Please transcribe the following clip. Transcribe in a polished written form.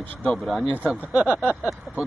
Dobra, a nie tam.